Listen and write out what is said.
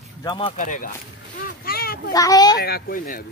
जमा करेगा। काहे? खाएगा कोई नहीं अभी।